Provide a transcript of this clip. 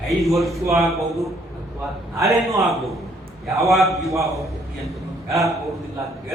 5 ವರ್ಷವೂ ಆಗ್ಬೋದು ಅಥವಾ ನಾಳೆನೂ ಆಗ್ಬೋದು. ಯಾವಾಗ ಜೀವ ಹೋಗ್ತೈತಿ ಅಂತ ಹೇಳಕ್ ಬರುವುದಿಲ್ಲ ಅಂತ.